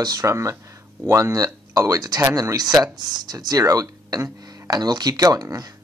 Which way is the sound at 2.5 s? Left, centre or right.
Right.